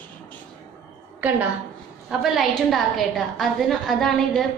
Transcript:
കണ്ട, അപ്പൊ ലൈറ്റും ഡാർക്കായിട്ടാ. അതാണ് ഇത്.